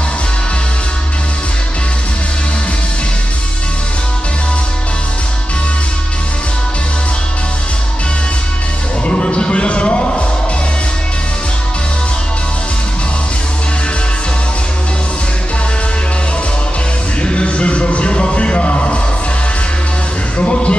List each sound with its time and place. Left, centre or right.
9.0 s music: left
17.2 s music: left
20.3 s music: left